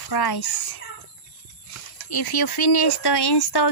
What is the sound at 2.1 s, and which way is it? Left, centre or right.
A child's voice, left.